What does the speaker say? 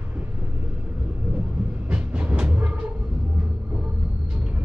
(no speech)